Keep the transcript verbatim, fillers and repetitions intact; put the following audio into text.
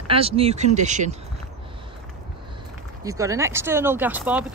As new condition. You've got an external gas barbecue.